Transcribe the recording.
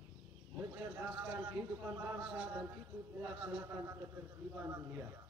Mencerdaskan kehidupan bangsa dan ikut melaksanakan ketertiban dunia.